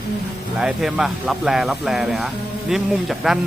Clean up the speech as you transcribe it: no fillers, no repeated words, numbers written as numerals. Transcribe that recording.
Rare item อะรับ rare รับ rare เลยนะ นี่มุมจากด้าน